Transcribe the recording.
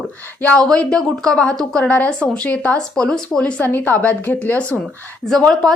या अवैध गुटखा वाहतूक करणाऱ्या संशयितास पलूस पोलिसांनी ताब्यात घेतले असून जवळपास.